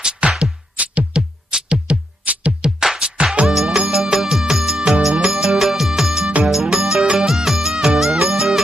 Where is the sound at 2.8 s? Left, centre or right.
Centre.